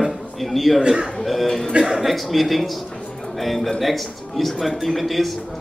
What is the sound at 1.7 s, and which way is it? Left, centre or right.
Speech, right.